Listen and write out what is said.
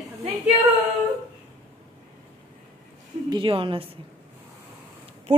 Thank you. Video on ase.